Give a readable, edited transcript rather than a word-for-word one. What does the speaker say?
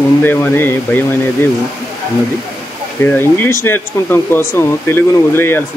ఉందేమో అనే భయం అనేది ఉన్నది. ఇంగ్లీష్ నేర్చుకుంటాం కోసం తెలుగును వదిలేయాల్సిన.